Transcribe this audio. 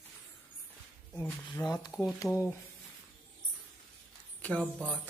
और रात को तो क्या बात।